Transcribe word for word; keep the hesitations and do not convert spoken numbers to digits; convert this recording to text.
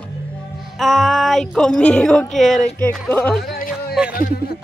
Ay, conmigo quiere, qué cosa.